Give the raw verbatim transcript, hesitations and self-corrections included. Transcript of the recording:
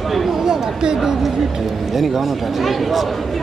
Yaani kaona tatizo.